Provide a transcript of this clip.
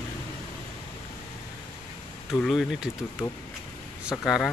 Dulu ini ditutup, sekarang.